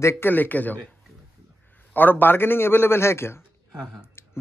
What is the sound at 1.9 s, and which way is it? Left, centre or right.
A man's voice, left.